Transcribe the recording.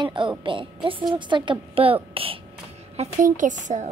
Open. This looks like a book. I think it's so.